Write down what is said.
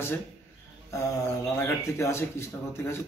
আসে, রানাঘাট থেকে আসে, কৃষ্ণনগর থেকে আসে।